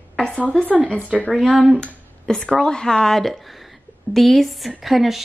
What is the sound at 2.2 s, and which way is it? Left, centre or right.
A woman's voice, centre.